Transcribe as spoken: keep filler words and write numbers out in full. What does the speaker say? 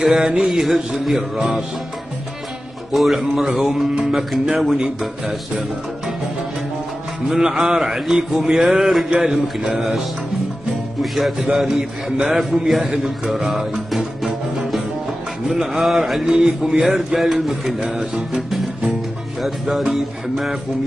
راني يهز لي الراس، قول عمرهم ما كناوني بأسم. من العار عليكم يا رجال مكناس، مشات داري بحماكم يا أهل الكراي. من العار عليكم يا رجال مكناس، مشات داري بحماكم.